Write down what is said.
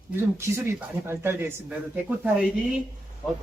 요즘 기술이 많이 발달되어 있습니다. 그래서 데코타일이